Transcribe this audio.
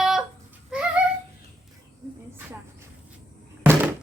Isa.